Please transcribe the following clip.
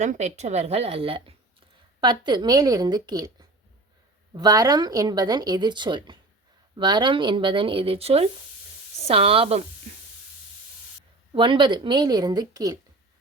பெற்றவர்கள் அல்ல. 10 மேலிருந்து கீழ். வரம் என்பதன் எதிர்ச்சொல். வரம் என்பதன் எதிர்ச்சொல் சாபம். 9 மேலிருந்து கீழ்.